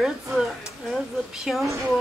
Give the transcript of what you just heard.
儿子苹果。